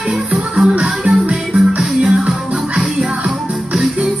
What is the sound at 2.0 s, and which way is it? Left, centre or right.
Music, centre.